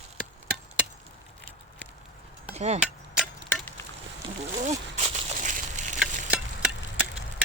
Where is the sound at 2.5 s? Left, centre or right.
Right.